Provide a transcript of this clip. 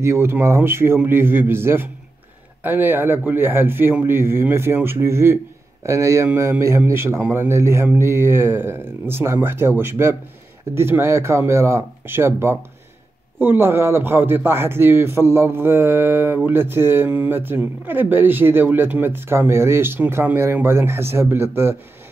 فيديوهات ما راهمش فيهم les vues بزاف. أنا على كل حال فيهم les vues ما فيهمش les vues، انايا ما يهمنيش الأمر. أنا اللي يهمني نصنع محتوى شباب. ديت معايا كاميرا شابه، والله غالب خاوتي طاحت لي في الأرض، ولات ما على باليش إذا ولات ما تكاميريش، تكاميري ومن بعد نحسها بلي.